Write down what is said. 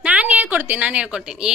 ನಾನು ಹೇಳ್ಕೊಡ್ತೀನಿ, ನಾನು ಹೇಳ್ಕೊಡ್ತೀನಿ.